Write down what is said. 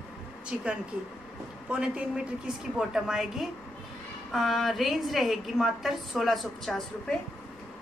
Chicken की। 2.75 metre की इसकी बॉटम आएगी। रेंज रहेगी मात्र 1650 रुपये।